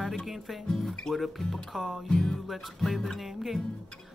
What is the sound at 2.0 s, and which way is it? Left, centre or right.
Speech, centre.